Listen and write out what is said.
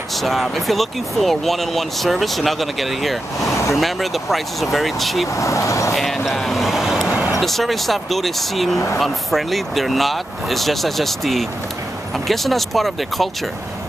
If you're looking for one-on-one service, you're not going to get it here. Remember, the prices are very cheap, and the serving staff, though they seem unfriendly, they're not. It's just I'm guessing that's part of their culture.